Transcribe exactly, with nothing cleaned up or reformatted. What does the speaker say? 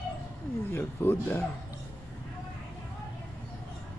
Is your food there?